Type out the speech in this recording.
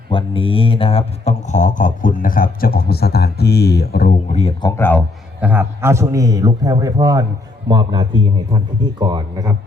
วันนี้นะครับต้องขอขอบคุณนะครับ เจ้าของสถานที่โรงเรียนของเรานะครับ เอาช่วงนี้ลูกแพรวเรพรมอบหน้าที่ให้ท่านพิธีกรนะครับ